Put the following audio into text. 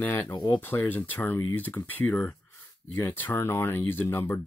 That all players in turn, we use the computer. You're going to turn on and use the number.